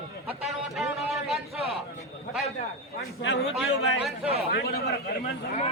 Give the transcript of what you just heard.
97, 98, 99, 500. 500.